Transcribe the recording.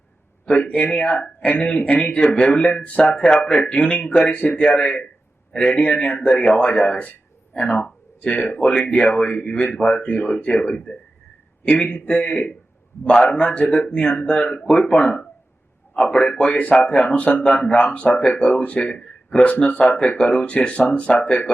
તો એની જે વેવલેન્થ સાથે આપણે ટ્યુનિંગ કરી છે ત્યારે રેડિયાની અંદર એ અવાજ આવે છે એનો, જે ઓલ ઇન્ડિયા હોય, વિવિધ ભારતી હોય, જે હોય તે. એવી રીતે બહારના જગતની અંદર કોઈ પણ આપણે કોઈ સાથે અનુસંધાન રામ સાથે કરવું છે, કૃષ્ણ સાથે કરવું છે, સંત સાથે.